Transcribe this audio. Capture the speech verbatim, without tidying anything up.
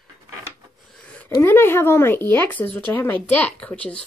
And then I have all my E Xs, which I have my deck, which is